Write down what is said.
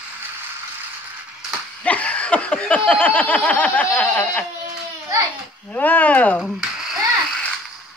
Wow.